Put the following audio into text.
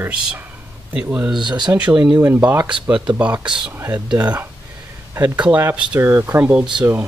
It was essentially new in box, but the box had collapsed or crumbled, so